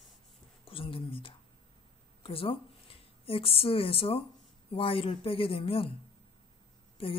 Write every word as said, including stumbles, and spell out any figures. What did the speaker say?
구성됩니다. 그래서 x에서 y를 빼게 되면 빼게.